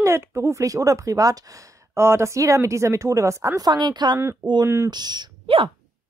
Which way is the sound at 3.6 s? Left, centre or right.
Right.